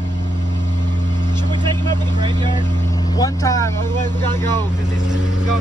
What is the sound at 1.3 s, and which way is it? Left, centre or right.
Vehicle, centre.